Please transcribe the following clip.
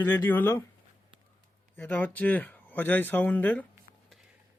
Ready হলো। এটা হচ্ছে অজয় সাউন্ডের।